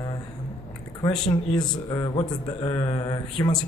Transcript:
The question is, what is the human